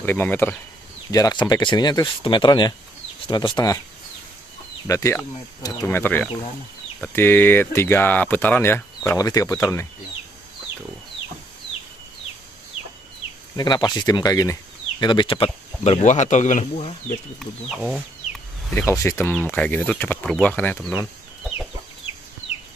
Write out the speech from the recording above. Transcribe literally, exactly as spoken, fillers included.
lima meter. Jarak sampai ke sininya itu satu meteran ya, satu meter setengah. Berarti satu meter ya. Berarti tiga putaran ya, kurang lebih tiga putaran nih. Iya. Tuh. Ini kenapa sistem kayak gini? Ini lebih cepat berbuah atau gimana? Berbuah, biar cepat berbuah. Oh, jadi kalau sistem kayak gini tuh cepat berbuah katanya teman-teman.